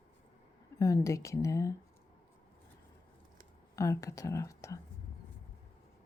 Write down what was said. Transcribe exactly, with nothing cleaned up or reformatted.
Öndekini arka taraftan.